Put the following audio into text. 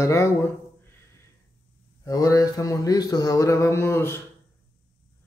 Agua. Ahora ya estamos listos, ahora vamos.